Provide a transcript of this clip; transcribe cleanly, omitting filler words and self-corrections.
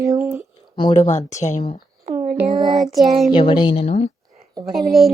మూడవ అధ్యాయము. మూడవ అధ్యాయము. ఎవడైనను. ఎవడైనా.